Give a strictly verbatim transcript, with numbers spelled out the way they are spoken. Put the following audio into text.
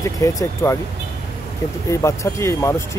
যে খেয়েছে একটু আগে, কিন্তু এই বাচ্চাটি, এই মানুষটি।